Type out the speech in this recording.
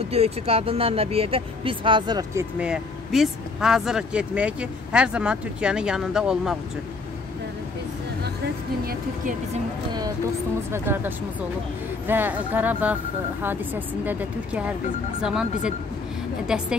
Döyüşçü qadınlarla bir yerdə biz hazırıq getməyə. Biz hazırıq getməyə ki, hər zaman Türkiyənin yanında olmaq üçün. Bəli, biz axirət dünya Türkiyə bizim dostumuz və qardaşımız olub və Qarabağ hadisəsində də Türkiyə hər bir zaman bizə dəstək.